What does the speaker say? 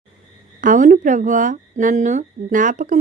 అవును ప్రభువా, నన్ను జ్ఞాపకం.